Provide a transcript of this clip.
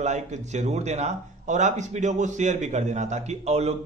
Like जरूर देना और आप इस वीडियो को शेयर भी कर देना ताकि और लोग।